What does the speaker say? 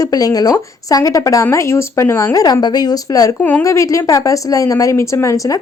பிள்ளைங்களும் சங்கடப்படாமல் யூஸ் பண்ணுவாங்க. ரொம்பவே யூஸ்ஃபுல்லாக இருக்கும். உங்கள் வீட்லேயும் பேப்பர்ஸில் இந்த மாதிரி மிச்சமாக இருந்துச்சுன்னா.